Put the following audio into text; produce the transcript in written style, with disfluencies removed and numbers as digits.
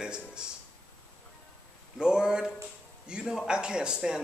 Business. Lord, you know I can't stand.